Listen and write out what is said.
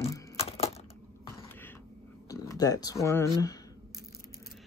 That's one.